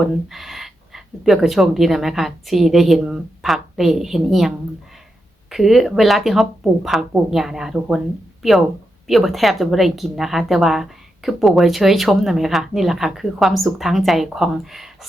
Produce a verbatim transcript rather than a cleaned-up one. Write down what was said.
น เปรี้ยวก็โชคดีนะแม่ค่ะที่ได้เห็นผักได้เห็นเอียง คือเวลาที่เขาปลูกผักปลูกหญ้าเนี่ยทุกคนเปรี้ยวเปรี้ยวบ่แทบจะบ่ได้กินนะคะ แต่ว่าคือปลูกไว้เชยชมนะแม่ค่ะนี่แหละค่ะคือความสุขทางใจของ